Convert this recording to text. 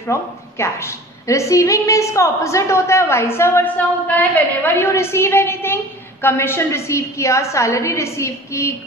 From cash. Receiving में इसका opposite होता है, वाइसा वर्सा होता है। Whenever you receive anything, commission receive किया, सैलरी रिसीव की,